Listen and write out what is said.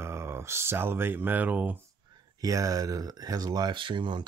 Salivate Metal. He has a live stream on